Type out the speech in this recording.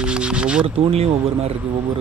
ஒவ்வொரு தூண்லேயும் ஒவ்வொரு மாதிரி இருக்குது. ஒவ்வொரு.